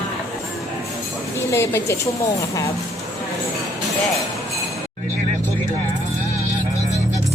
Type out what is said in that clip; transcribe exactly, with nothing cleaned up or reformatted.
Delay ไปเจ็ดชั่วโมงอะครับ แย่